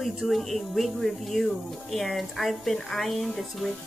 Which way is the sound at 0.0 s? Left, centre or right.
Centre.